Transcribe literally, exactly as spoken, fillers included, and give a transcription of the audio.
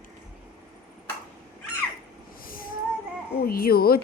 അയ്യോ.